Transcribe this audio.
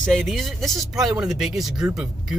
Say this is probably one of the biggest group of